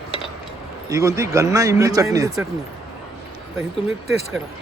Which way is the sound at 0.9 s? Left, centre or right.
Centre.